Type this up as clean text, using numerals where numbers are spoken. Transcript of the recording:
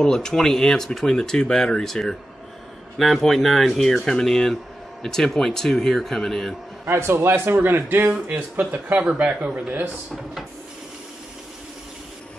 Total of 20 amps between the two batteries here. 9.9 here coming in and 10.2 here coming in. All right, so the last thing we're gonna do is put the cover back over this.